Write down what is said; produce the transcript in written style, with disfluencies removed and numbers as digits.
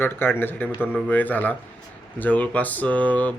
काढण्यासाठी मित्रांनो वेळ झाला जवळपास.